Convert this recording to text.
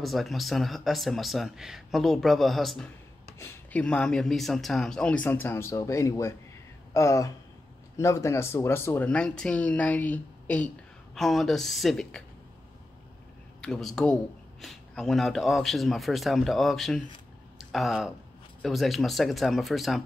Was like my son. I said my son, my little brother a hustler. He remind me of me sometimes. Only sometimes though. But anyway, another thing I sold a 1998 Honda Civic. It was gold. I went out to auctions. My first time at the auction. It was actually my second time. My first time.